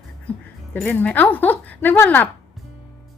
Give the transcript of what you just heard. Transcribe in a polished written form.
จะเล่นไหมเอ้า นึกว่าหลับ